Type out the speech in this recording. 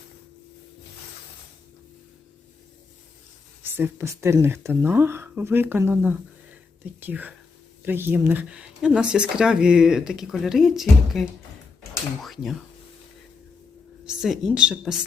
Все в пастельних тонах виконано, таких приємних. І у нас яскраві такі кольори, тільки кухня. Все інше.